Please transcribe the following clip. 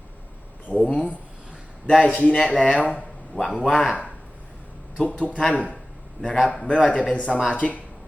ผม ได้ชี้แนะแล้ว หวังว่า ทุกท่านนะครับ ไม่ว่าจะเป็นสมาชิก